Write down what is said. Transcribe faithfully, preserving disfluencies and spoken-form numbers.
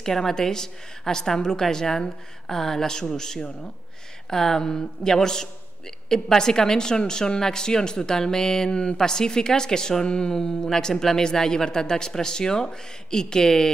Que ara mateix estan bloquejant eh, la solució. No? Um, llavors, bàsicament són, són accions totalment pacífiques, que són un exemple més de llibertat d'expressió i que